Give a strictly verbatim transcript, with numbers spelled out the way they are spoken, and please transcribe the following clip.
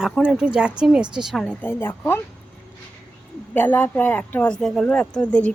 এখন একটু যাচ্ছি আমি স্টেশনে, তাই দেখো বেলা প্রায় একটা বাজতে গেল, এত দেরি।